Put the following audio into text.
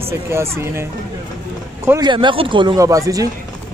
से क्या सीन है, खुल गया, मैं खुद खोलूंगा बासी जी।